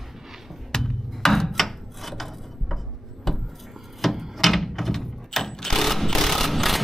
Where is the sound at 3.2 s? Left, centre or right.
Centre.